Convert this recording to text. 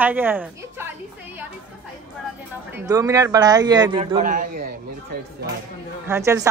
गया है। ये 40 है यार, इसका साइज बढ़ा देना पड़ेगा। 2 मिनट बढ़ाया गया है। 2 मिनट बढ़ाया गया है मेरे साइड से। हाँ चल।